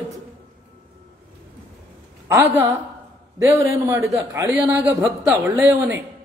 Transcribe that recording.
ಆಗ ದೇವರೇನು ಮಾಡಿದ? ಕಾಳಿಯನಾಗ ಭಕ್ತ ಒಳ್ಳೆಯವನೇ.